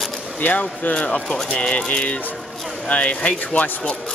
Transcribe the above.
The alg that I've got here is a HY swap.